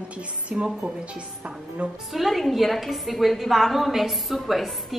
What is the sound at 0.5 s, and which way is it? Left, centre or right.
Speech, right.